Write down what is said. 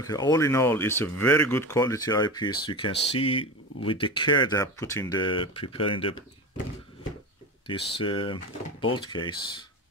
Okay, all in all, it's a very good quality eyepiece. You can see with the care they have put in the preparing this bolt case.